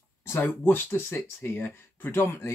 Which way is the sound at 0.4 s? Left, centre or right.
Left.